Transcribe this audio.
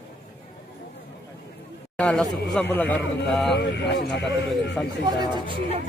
Laso kusam bola garo da, nasina da tebe sansi da.